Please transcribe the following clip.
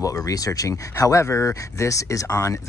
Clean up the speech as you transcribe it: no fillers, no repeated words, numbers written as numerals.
What we're researching. However, this is on